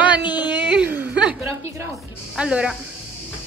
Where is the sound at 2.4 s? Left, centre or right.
Centre.